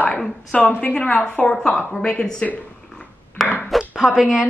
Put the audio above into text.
So I'm thinking around 4 o'clock, we're making soup. Popping in.